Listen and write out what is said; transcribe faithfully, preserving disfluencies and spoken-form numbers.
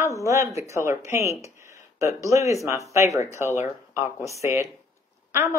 I love the color pink, but blue is my favorite color, Aqua said. I'm